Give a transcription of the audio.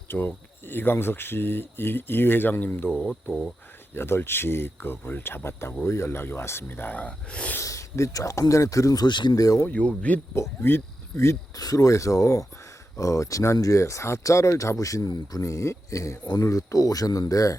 저 이강석 씨, 이 회장님도 또 8치급을 잡았다고 연락이 왔습니다. 근데 조금 전에 들은 소식인데요. 요 윗수로에서 지난주에 사자를 잡으신 분이, 예, 오늘도 또 오셨는데.